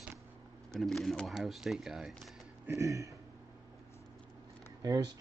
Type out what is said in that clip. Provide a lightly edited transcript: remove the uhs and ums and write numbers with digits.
Going to be an Ohio State guy. Harris.